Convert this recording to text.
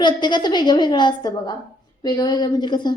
प्रत्येकाचं वेगळं वेगळं असतं बघा. वेगळं वेगळं म्हणजे कसं.